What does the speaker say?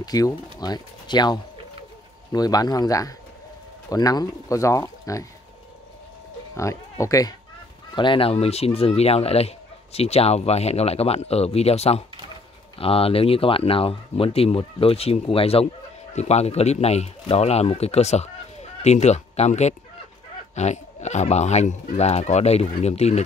Cứu đấy, treo nuôi bán hoang dã, có nắng có gió đấy. Đấy, ok. Có lẽ là mình xin dừng video tại đây. Xin chào và hẹn gặp lại các bạn ở video sau. Nếu như các bạn nào muốn tìm một đôi chim cu gáy giống thì qua cái clip này, đó là một cái cơ sở tin tưởng, cam kết đấy, bảo hành và có đầy đủ niềm tin.